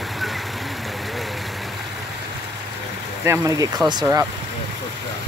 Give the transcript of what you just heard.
Then I'm gonna get closer up.